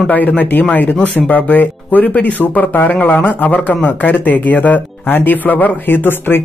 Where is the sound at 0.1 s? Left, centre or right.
Left.